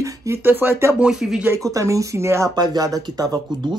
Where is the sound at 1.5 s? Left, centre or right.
Right.